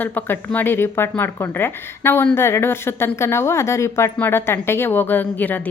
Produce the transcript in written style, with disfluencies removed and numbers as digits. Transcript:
ಸ್ವಲ್ಪ ಕಟ್ ಮಾಡಿ ರೀಪಾಟ್ ಮಾಡಿಕೊಂಡ್ರೆ ನಾವು ಒಂದು 2 ವರ್ಷದ ತನಕ ನಾವು ಅದು ರೀಪಾಟ್ ಮಾಡೋ ತಂಟೆಗೆ ಹೋಗಂಗಿರೋದಿಲ್ಲ.